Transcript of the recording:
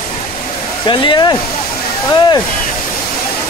चलिए।